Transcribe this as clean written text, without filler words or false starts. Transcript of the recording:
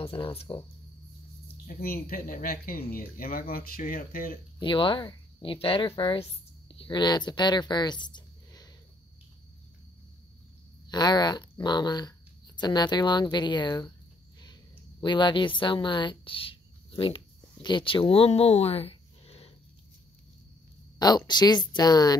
Was in high school. How come you ain't petting that raccoon yet? Am I going to show you how to pet it? You are. You pet her first. You're going to have to pet her first. All right, Mama. It's another long video. We love you so much. Let me get you one more. Oh, she's done.